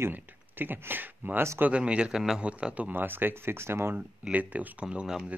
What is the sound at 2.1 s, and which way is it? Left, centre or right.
Speech, centre.